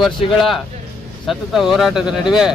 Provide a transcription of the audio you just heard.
ವರ್ಷಗಳ ಸತತ ಹೋರಾಟದ ನಡುವೆ.